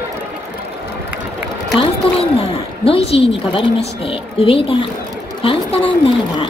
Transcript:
ファーストランナーノイジーに代わりまして上田。ファーストランナーは。